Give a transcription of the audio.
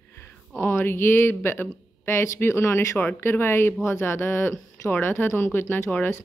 और ये पैच भी उन्होंने शॉर्ट करवाया, ये बहुत ज़्यादा चौड़ा था तो उनको इतना चौड़ा।